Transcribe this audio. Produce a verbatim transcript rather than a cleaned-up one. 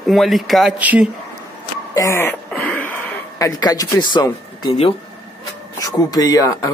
Um alicate, é, alicate de pressão, entendeu? Desculpe aí a, a,